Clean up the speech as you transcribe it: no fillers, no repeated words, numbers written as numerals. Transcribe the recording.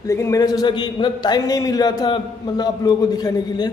लेकिन मैंने सोचा कि मतलब टाइम नहीं मिल रहा था मतलब आप लोगों को दिखाने के लिए।